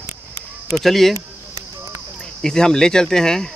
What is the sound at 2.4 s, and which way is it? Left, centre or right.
Speech, centre.